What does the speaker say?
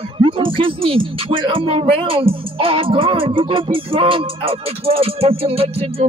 You gon' kiss me when I'm around, all gone. You gon' be gone out the club, smoking like cigarettes.